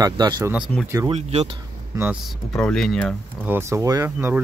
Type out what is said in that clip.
Так, дальше у нас мультируль идет. У нас управление голосовое на руле.